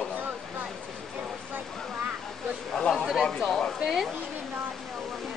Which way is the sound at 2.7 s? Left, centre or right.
Centre.